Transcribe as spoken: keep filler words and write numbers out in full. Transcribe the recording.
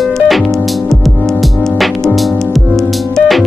(no speech)